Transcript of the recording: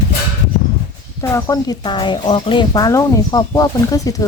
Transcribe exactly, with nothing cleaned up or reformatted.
แต่ว่าคนที่ตายออกเลขฝาโลงนี่ครอบครัวเพิ่นคือสิถือ